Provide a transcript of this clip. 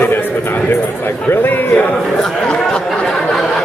Would not do it. It's like, really?